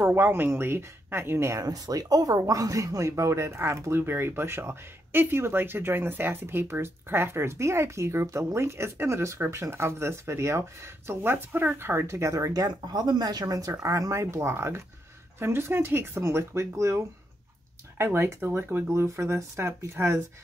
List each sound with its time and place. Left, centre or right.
0.0 s speech: right
1.6 s speech: right
13.7 s speech: right